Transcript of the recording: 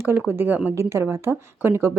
ముక్కలు కొద్దిగా మగ్గిన తర్వాత కొన్ని కొబ్బరి.